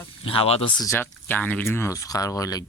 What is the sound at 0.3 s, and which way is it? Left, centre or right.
Speech, centre.